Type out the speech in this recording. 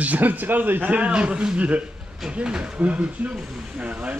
Dışarı çıkarsa içeri girsin diye. Okey mi? He, aynen.